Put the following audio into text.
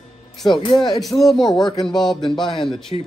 So yeah, it's a little more work involved than buying the cheap